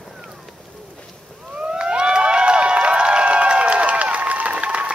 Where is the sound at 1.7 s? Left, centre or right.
Right.